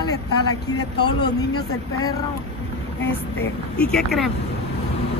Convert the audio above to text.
Letal aquí de todos los niños, el perro. ¿Y qué creen?